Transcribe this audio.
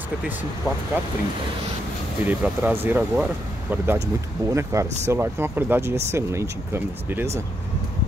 55 4K 30. Virei para traseira agora, qualidade muito boa, né, cara? Esse celular tem uma qualidade excelente em câmeras, beleza?